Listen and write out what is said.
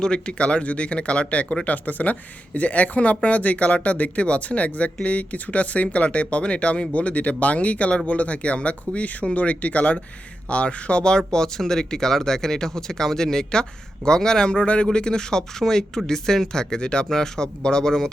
একটি কালার, যদি এখানে কালারটা অ্যাকুরেট আসতেছে না, এই যে এখন আপনারা যে কালারটা দেখতে পাচ্ছেন এক্স্যাক্টলি কিছুটা সেম কালারটাই পাবেন। এটা আমি বলে দিই, এটা বাঙ্গি কালার বলে থাকি আমরা। খুবই সুন্দর একটি কালার আর সবার পছন্দের একটি কালার। দেখেন এটা হচ্ছে কামিজের নেকটা। গঙ্গার এমব্রয়ডারিগুলি কিন্তু সবসময় একটু ডিসেন্ট থাকে, যেটা আপনারা সব বরাবরের মতো।